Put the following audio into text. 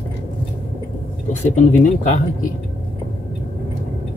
Torcer pra não vir nenhum carro aqui.